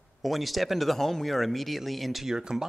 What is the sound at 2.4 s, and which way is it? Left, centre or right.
Speech, centre.